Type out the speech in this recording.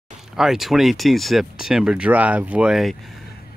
All right, 2018 September driveway.